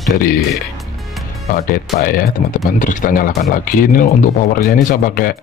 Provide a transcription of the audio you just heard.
Dari DEADPI ya teman-teman. Terus kita nyalakan lagi. Ini untuk powernya ini saya pakai